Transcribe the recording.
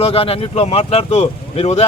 కానీ అన్నింటిలో మాట్లాడుతూ మీరు ఉదయం.